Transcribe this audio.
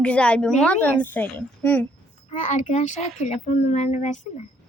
Güzel bir mod, onu söyleyeyim. Hı. Ha, arkadaşlar telefon numaranı versene.